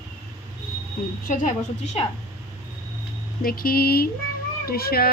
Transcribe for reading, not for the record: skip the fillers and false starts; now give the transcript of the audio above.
সোজা বসো তৃষা, দেখি তৃষা।